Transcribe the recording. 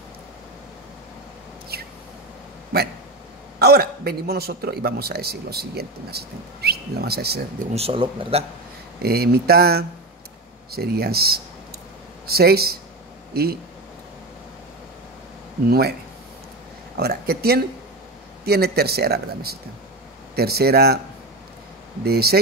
Bueno, ahora venimos nosotros y vamos a decir lo siguiente, mi asistente. Lo vamos a hacer de un solo, ¿verdad? Mitad serían 6 y 9. Ahora, ¿qué tiene? Tiene tercera, ¿verdad, mi asistente? Tercera de 6.